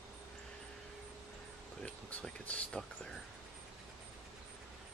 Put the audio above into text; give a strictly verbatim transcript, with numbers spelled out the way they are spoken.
But it looks like it's stuck there.